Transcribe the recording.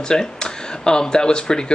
That was pretty good.